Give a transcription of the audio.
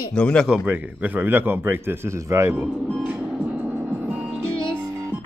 No, we're not going to break it. That's right. We're not going to break this. This is valuable. Do this.